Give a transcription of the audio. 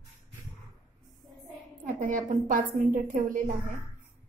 आता हे आपण 5 मिनिटं ठेवलेलं आहे.